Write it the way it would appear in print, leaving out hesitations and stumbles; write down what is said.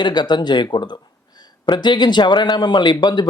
గతం చేయకూడదు. ప్రత్యేకించి ఎవరైనా మిమ్మల్ని ఇబ్బంది